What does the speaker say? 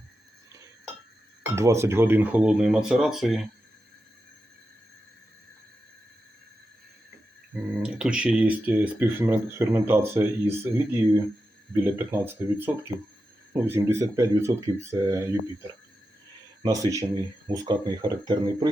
20 годин холодної мацерації. Тут ще є співферментація із Лідією біля 15%. Ну, 85% це Юпітер. Насичений мускатний характерний.